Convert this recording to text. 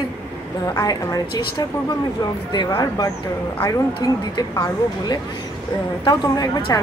মানে চেষ্টা করবো আমি ভ্লগস দেওয়ার, but I don't think দিতে পারবো বলে। তাও তোমরা একবার।